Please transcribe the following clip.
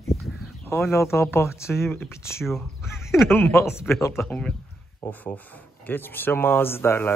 Hala daha bahçeyi biçiyor. İnanılmaz bir adam ya. Of of. Geçmişe mazi derler.